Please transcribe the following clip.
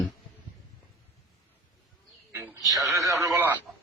শেষ হয়েছে আপনি বলা।